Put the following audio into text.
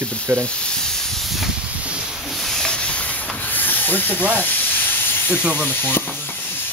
Stupid fitting. Where's the glass? It's over in the corner over there.